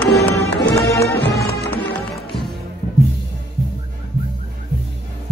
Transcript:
(no speech)